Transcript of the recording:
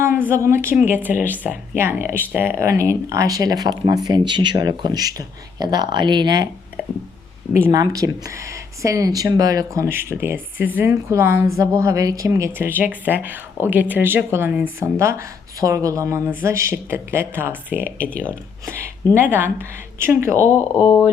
Kulağınıza bunu kim getirirse, yani işte örneğin Ayşe ile Fatma senin için şöyle konuştu ya da Ali ile bilmem kim senin için böyle konuştu diye sizin kulağınıza bu haberi kim getirecekse o getirecek olan insanı da sorgulamanızı şiddetle tavsiye ediyorum. Neden? Çünkü o